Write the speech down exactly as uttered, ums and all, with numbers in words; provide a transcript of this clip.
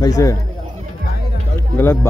ऐसे गलत बात।